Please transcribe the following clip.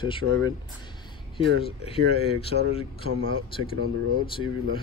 Test drive it. Here at AX Auto, come out, take it on the road, see if you like.